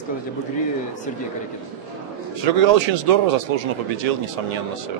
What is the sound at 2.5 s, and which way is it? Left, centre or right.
Speech, right.